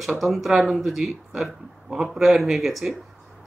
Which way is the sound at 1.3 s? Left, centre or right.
Centre.